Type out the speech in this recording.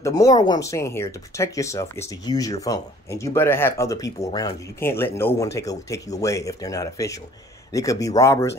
The moral of what I'm saying here, to protect yourself is to use your phone. And you better have other people around you. You can't let no one take you away if they're not official. They could be robbers.